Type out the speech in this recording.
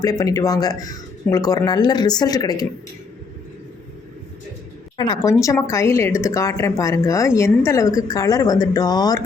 Apply பண்ணிட்டு வாங்க. உங்களுக்கு ஒரு நல்ல ரிசல்ட் கிடைக்கும். நான் கொஞ்சமாக கையில் எடுத்து காட்டுறேன் பாருங்கள், எந்த அளவுக்கு கலர் வந்து டார்க்.